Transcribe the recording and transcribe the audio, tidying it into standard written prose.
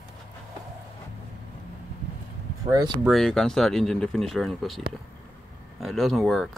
Press brake and start engine to finish learning procedure. It doesn't work.